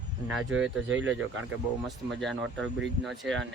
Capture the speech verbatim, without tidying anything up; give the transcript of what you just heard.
ના જોઈએ તો જોઈ લેજો, કારણ કે બહુ મસ્ત મજાનો અટલ બ્રિજનો છે. અને